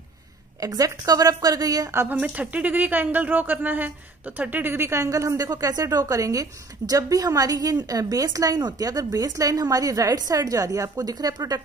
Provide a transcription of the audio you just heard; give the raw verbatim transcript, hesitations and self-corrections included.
Exact cover up कर गई है। अब हमें थर्टी डिग्री का एंगल ड्रॉ करना है, तो थर्टी डिग्री का एंगल हम देखो कैसे ड्रॉ करेंगे। जब भी हमारी ये बेस लाइन होती है, अगर बेस लाइन हमारी राइट साइड जा रही है, आपको दिख रहा है प्रोटेक्टर।